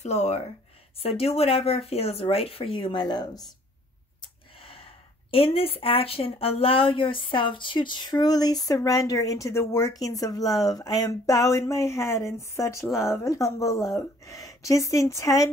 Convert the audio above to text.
Floor. So do whatever feels right for you, my loves. In this action, allow yourself to truly surrender into the workings of love. I am bowing my head in such love and humble love. Just intend.